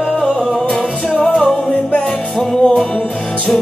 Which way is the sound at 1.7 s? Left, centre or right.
Left.